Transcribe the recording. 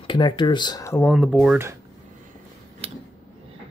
Connectors along the board.